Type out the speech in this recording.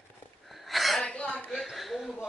Bijna klaar, kut.